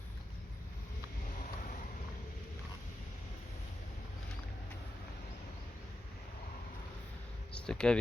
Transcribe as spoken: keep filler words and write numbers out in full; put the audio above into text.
Ось таке.